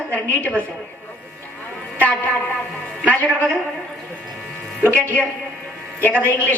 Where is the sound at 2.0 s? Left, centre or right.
Left.